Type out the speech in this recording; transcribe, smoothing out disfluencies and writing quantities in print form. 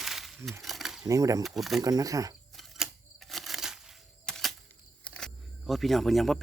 อันนี้มาดำขุดมันก่อนนะคะ โอ้ย พี่น้อง เพิ่นยังบ่เป